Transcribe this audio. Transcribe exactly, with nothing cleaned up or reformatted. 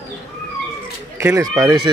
¿Qué les parece?